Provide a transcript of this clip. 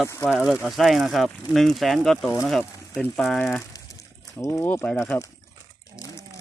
ปล่อยเอาเลิกเอาไส้นะครับ100,000ก็โตนะครับ เป็นปลา โอ้ไปแล้วครับ